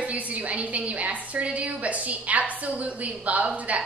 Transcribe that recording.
Refused to do anything you asked her to do, but she absolutely loved that.